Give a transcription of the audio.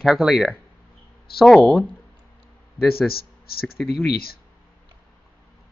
Calculator. So this is 60 degrees.